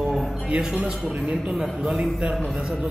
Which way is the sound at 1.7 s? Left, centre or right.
Centre.